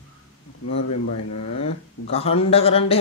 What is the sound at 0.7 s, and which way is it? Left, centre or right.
Speech, left.